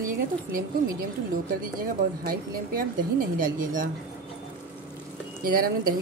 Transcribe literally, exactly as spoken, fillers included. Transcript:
डालिएगा तो फ्लेम को medium to low कर दीजिएगा, बहुत हाई फ्लेम पे आप दही नहीं डालिएगा। इधर हमने दही।